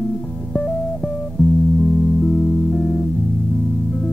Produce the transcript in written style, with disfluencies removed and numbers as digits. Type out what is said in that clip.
(no speech)